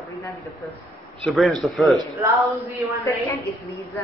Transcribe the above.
Sabrina be the first. Sabrina's the first. Lousy one. Second is Lisa.